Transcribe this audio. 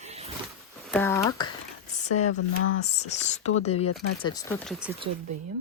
Так, це в нас 119, 131.